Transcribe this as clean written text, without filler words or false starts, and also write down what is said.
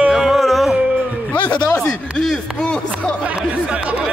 Demorou. Mas eu tava assim, expulso.